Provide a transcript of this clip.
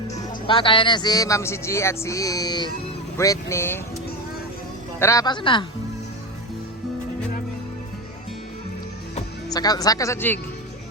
Pa, kaya na si Ma'am si G at si Britney. Tara, pasok na. Saka, saka sa jig.